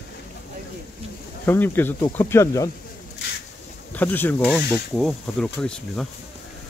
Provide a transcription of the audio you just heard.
형님께서 또 커피 한 잔 타주시는 거 먹고 가도록 하겠습니다.